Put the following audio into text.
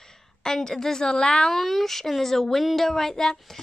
And there's a lounge and there's a window right there.